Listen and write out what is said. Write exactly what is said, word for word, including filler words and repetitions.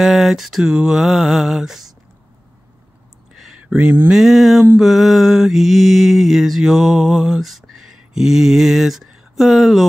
To us. Remember, he is yours. He is the Lord.